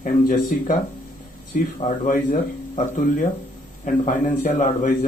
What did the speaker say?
M. Jessica, Chief Advisor, Atulya, and Financial Advisor.